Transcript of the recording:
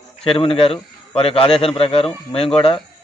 Chairman గారు వారి యొక్క ఆదేశాల ప్రకారం మేము కూడా.